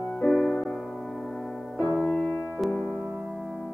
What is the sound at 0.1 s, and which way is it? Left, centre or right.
Music, centre.